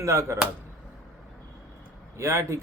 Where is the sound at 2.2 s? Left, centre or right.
Right.